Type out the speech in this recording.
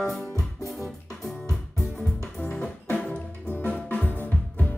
(no speech)